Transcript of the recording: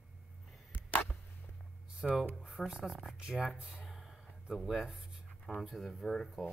So first let's project the lift onto the vertical.